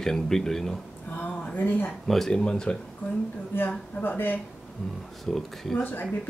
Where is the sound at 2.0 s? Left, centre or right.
Centre.